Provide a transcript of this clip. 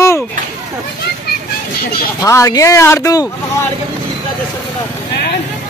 हार गया यार तू।